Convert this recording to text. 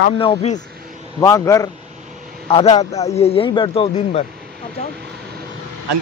सामने ऑफिस, वहाँ घर, आधा ये यहीं बैठता हूँ दिन भर। आप जाओ।